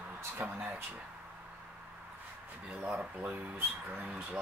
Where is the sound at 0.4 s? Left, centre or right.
Right.